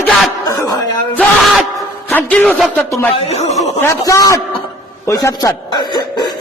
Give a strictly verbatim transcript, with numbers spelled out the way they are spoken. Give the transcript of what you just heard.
খানকির সব তোর মাই স্যাপসাট ওই স্যাপসাট।